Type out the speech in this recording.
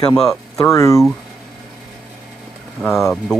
Come up through the